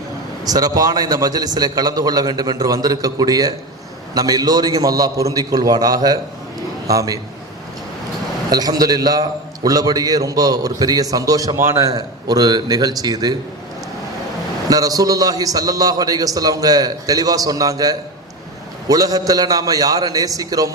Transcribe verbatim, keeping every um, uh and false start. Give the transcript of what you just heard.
சிறப்பான இந்த மஜ்லிஸிலே கலந்து கொள்ள வேண்டும் என்று வந்திருக்கக்கூடிய நம்ம எல்லோரையும் அல்லாஹ் பொருந்திக் கொள்வானாக. ஆமீன். அல்ஹம்துலில்லாஹ், உள்ளபடியே ரொம்ப ஒரு பெரிய சந்தோஷமான ஒரு நிகழ்ச்சி இது. நான் ரசூலுல்லாஹி ஸல்லல்லாஹு அலைஹி வஸல்லம் அவங்க தெளிவாக சொன்னாங்க, உலகத்தில் நாம் யாரை நேசிக்கிறோமோ.